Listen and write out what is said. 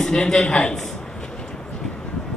Unprecedented heights.